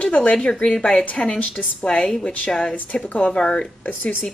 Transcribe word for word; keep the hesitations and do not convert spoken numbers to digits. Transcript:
Under the lid, you're greeted by a ten inch display, which uh, is typical of our ASUS.